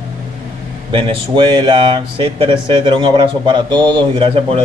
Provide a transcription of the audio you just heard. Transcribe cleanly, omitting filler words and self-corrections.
Venezuela, etcétera, etcétera. Un abrazo para todos y gracias por la